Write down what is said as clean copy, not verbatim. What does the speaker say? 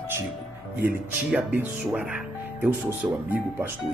Contigo e Ele te abençoará. Eu sou seu amigo, pastor.